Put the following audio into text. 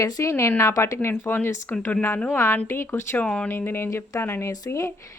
నేను నా పాటికి నేను ఫోన్ చూసుకుంటున్నాను. ఆంటీ కూర్చోనింది, నేను చెప్తాననేసి.